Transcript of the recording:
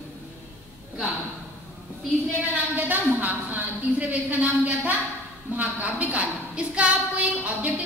काल। तीसरे का नाम क्या था? तीसरे फेज का नाम क्या था? महाकाव्य काल। इसका आपको एक ऑब्जेक्टिव।